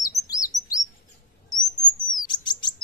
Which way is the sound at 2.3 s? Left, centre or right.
Centre.